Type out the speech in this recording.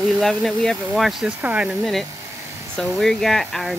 We loving it. We haven't washed this car in a minute. So we got our